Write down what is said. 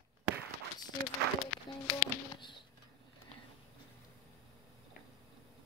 Let's see if we can get like an angle on this.